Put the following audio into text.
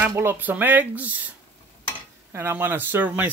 Scramble up some eggs, and I'm gonna serve my.